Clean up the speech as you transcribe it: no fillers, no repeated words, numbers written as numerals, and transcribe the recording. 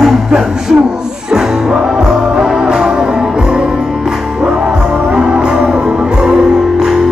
Ten.